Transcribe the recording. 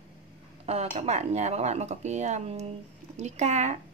Các bạn nhà các bạn mà có cái mica.